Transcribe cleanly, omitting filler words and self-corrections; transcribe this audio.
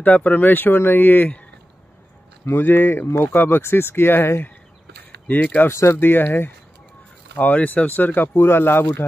पिता परमेश्वर ने ये मुझे मौका बख्शिश किया है, ये एक अवसर दिया है और इस अवसर का पूरा लाभ उठा।